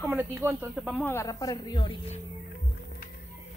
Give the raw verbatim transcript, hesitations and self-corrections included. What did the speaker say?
Como les digo, entonces vamos a agarrar para el río ahorita.